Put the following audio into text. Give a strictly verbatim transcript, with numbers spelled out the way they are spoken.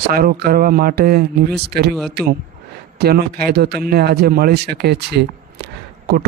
સારું કરવા માટે નિવેશ કર્યું હતું, તેનો ફાયદો તમને આજે મળી શકે છે. કુટુંબ.